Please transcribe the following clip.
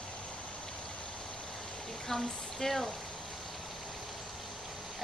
Become still.